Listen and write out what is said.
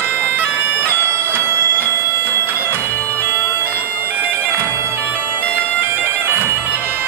(no speech)